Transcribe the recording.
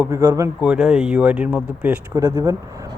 Copy করবেন, কইরা এই ইউআইডির মধ্যে পেস্ট করে দিবেন।